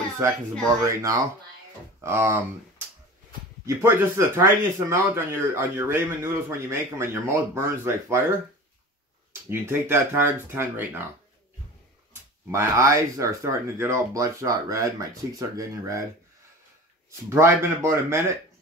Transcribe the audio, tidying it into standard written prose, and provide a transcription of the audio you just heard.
Seconds about right now. You put just the tiniest amount on your ramen noodles when you make them, and your mouth burns like fire. You can take that times 10 right now. My eyes are starting to get all bloodshot red. My cheeks are getting red. It's probably been about a minute.